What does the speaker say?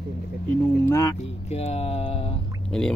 Indungna. Tiga. Ini.